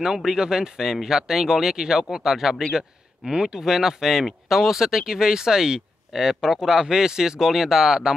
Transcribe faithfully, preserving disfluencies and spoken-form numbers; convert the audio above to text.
Não briga vendo fêmea. Já tem golinha que já é o contrário, já briga muito vendo a fêmea. Então você tem que ver isso aí. É, procurar ver se esse golinha da, da